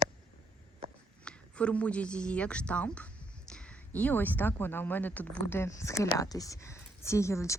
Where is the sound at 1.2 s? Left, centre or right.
Centre.